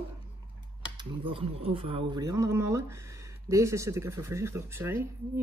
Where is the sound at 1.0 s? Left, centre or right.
Centre.